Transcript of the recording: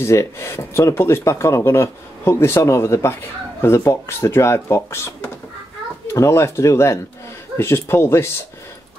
Is it. So I'm going to put this back on. I'm going to hook this on over the back of the box, the drive box, and all I have to do then is just pull this.